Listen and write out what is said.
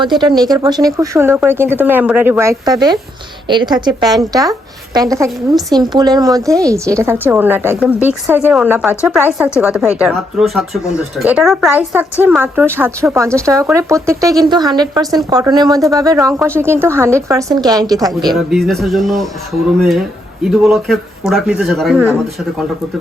মধ্যে এটা নেকের পশনে খুব সুন্দর করে কিন্তু তুমি এমব্রয়ডারি ওয়ার্ক পাবে। এটা থাকছে প্যান্টটা, প্যান্টটা থাকছে একদম সিম্পলের মধ্যে। এই যে এটা থাকছে ওড়নাটা, একদম বিগ সাইজের ওড়না পাচ্ছ। প্রাইস থাকছে কত ভাই এটার? মাত্র 750 টাকা। এটারও প্রাইস থাকছে মাত্র 750 টাকা করে। প্রত্যেকটাই কিন্তু 100% কটনের মধ্যে পাবে, রং কষের কিন্তু 100% গ্যারান্টি থাকবে। যারা বিজনেসের জন্য শোরুমে ঈদ উপলক্ষে প্রোডাক্ট নিতে চায়, তারা কিন্তু আমাদের সাথে কন্ট্যাক্ট করতে।